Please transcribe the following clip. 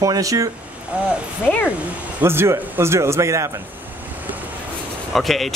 Point and shoot? Very. Let's do it. Let's do it. Let's make it happen. Okay,